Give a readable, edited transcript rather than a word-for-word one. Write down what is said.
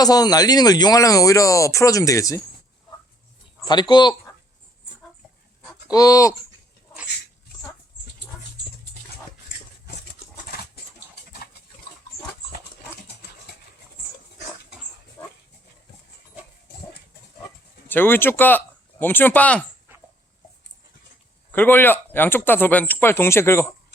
서 날리는 걸 이용하려면 오히려 풀어주면 되겠지. 다리 꾹! 꾹! 제국이 쭉 가. 멈추면 빵! 긁어 올려. 양쪽 다, 양쪽 발 동시에 긁어.